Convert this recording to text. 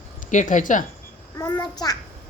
Cake खायचा? मम्माचा.